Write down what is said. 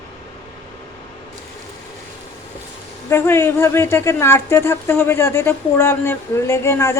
দেখো, এইভাবে এটাকে নাড়তে থাকতে হবে যাতে এটা পোড়া লেগে না যায়।